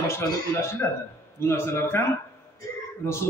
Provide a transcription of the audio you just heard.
Boshqalar deb ulashiladi. Bu narsalar ham Rasul.